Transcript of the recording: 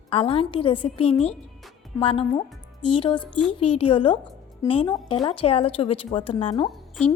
అలాంటి రెసిపీని మనము ఈరోజు ఈ వీడియోలో నేను ఎలా చేయాలో చూపించబోతున్నాను.